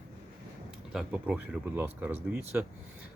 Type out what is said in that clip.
Так, по профілю, будь ласка, роздивіться.